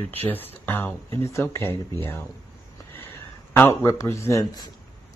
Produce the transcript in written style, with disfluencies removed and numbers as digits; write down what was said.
Just out, and it's okay to be out. Out represents